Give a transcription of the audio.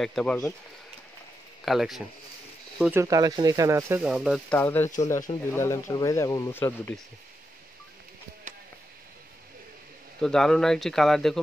দেখতে পারবেন কালেকশন, প্রচুর কালেকশন এখানে আছে। তো আপনারা তাড়াতাড়ি চলে আসুন বিলাল এন্টারপ্রাইজ এবং নুসরাত বুটিক্সে। তো দারুণ আরেকটি কালার দেখুন।